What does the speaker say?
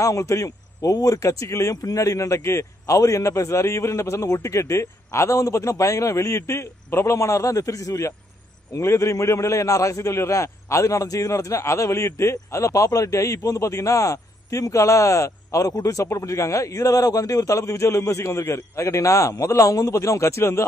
உங்களுக்கு தெரியும், ஒவ்வொரு கட்சிக்குள்ளேயும் பின்னாடி என்ன நடக்கு, அவர் என்ன பேசுறாரு, இவர் என்ன பேசுறாருன்னு ஒட்டு கேட்டு அதை வந்து பார்த்தீங்கன்னா பயங்கரமாக வெளியிட்டு பிரபலமானவர் தான் இந்த திருச்சி சூர்யா. உங்களுக்கே தெரியும், மீடியா மீடியாவில் என்ன ரகசியத்தை வெளியிடுறேன், அது நடந்துச்சு இது நடந்துச்சுன்னா அதை வெளியிட்டு அதில் பாப்புலாரிட்டி ஆகி இப்போ வந்து பார்த்தீங்கன்னா திமுகல அவரை கூட்டு சப்போர்ட் பண்ணிருக்காங்க. இதில் வேற உட்காந்துட்டு ஒரு தளபதி விஜய் எம்பசிக்கு வந்திருக்காரு. அது கேட்டீங்கன்னா முதல்ல அவங்க வந்து பார்த்தீங்கன்னா அவங்க கட்சியில வந்து